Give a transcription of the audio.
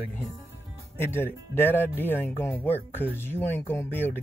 That idea ain't gonna work, cause you ain't gonna be able to.